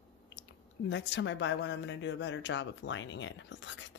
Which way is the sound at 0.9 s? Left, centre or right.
Left.